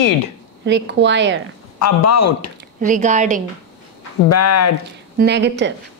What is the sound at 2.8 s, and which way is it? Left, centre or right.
Speech, centre.